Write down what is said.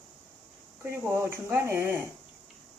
그리고 중간에